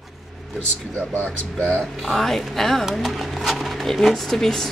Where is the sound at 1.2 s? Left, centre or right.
Left.